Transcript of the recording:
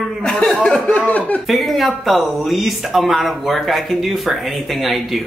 Figuring out the least amount of work I can do for anything I do.